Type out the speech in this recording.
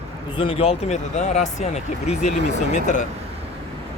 Uzunligi 6 metrdan, Rossiyaniki, 150 ming so'm metri.